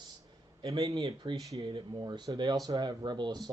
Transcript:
It made me appreciate it more. So they also have Rebel Assault.